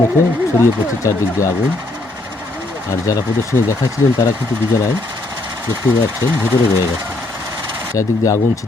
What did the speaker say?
মতো ছড়িয়ে পড়ছে চারদিক দিয়ে আগুন। আর যারা প্রদর্শনী দেখাচ্ছিলেন তারা কিন্তু দুজনাই দেখতে পাচ্ছেন ভেতরে রয়ে গেছে, চারদিক দিয়ে আগুন।